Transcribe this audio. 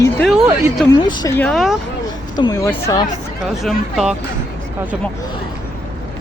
Відео і тому, що я втомилася, скажімо так, скажімо.